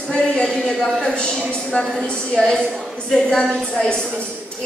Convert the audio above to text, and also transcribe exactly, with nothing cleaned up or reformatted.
ფერია დინება ხევში ვის მაქნისია ეს ზედამიწა ისმის.